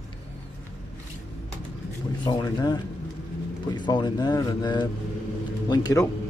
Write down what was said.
Put your phone in there, put your phone in there and link it up.